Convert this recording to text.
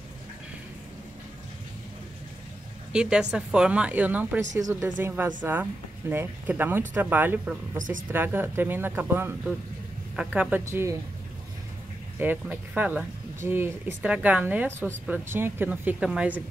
E dessa forma eu não preciso desenvasar, né? Porque dá muito trabalho, pra você estraga, termina acabando, acaba de, como é que fala? De estragar, né? As suas plantinhas, que não fica mais